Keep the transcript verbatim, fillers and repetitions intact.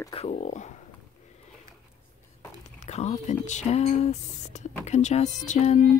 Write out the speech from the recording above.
Cool. Cough and chest congestion.